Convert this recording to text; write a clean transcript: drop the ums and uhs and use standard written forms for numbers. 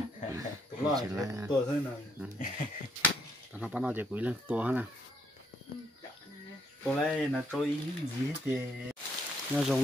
Tus loj tua xwb no. Tau no pab no ces kuv ib leeg tua na. Tua lawm no rau ib ntxiv ces nyob zoo.